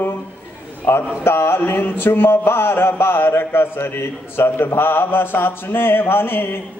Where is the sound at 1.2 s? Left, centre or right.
Left.